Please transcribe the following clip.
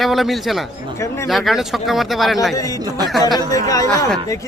বলে মিলছে না, যার কারণে ছক্কা মারতে পারেন নাই। ইউটিউবে চ্যানেল দেখে আইলাম, দেখি।